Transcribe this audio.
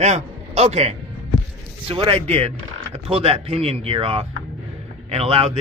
Yeah, okay. So what I did, I pulled that pinion gear off and allowed